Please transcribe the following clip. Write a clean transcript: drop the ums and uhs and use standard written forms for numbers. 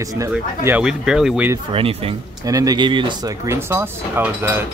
Yeah, we barely waited for anything. And then they gave you this green sauce. How is that?